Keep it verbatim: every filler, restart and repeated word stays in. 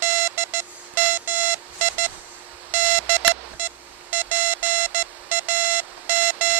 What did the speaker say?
(no speech)